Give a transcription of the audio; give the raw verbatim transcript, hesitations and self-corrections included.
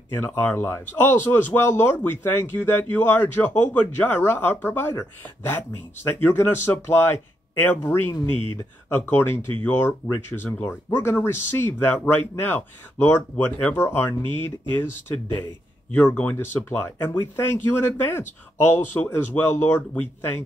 in our lives. Also as well, Lord, we thank you that you are Jehovah Jireh, our provider. That means that you're gonna supply every need according to your riches and glory. We're gonna receive that right now. Lord, whatever our need is today, you're going to supply. And we thank you in advance. Also as well, Lord, we thank